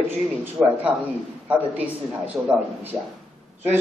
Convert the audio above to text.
居民出来抗议，他的第四台受到影响，所以。